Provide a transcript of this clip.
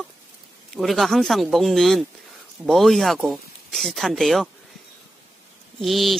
우리가 항상 먹는 머위하고 비슷한데요. 이